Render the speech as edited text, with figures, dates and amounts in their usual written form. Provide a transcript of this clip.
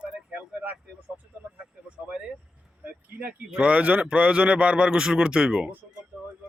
খেয়াল করে রাখতে হবে, সচেতন থাকতে হবে সবাই, কি না কি। প্রয়োজনে বারবার গোসল করতে হইব। গোসল করতে হইব।